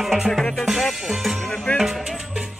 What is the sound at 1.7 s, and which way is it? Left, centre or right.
Music, left.